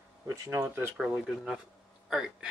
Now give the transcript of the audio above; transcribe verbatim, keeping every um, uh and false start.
But you know what, that's probably good enough. Alright.